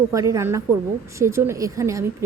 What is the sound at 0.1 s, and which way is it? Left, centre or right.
A woman's voice, centre.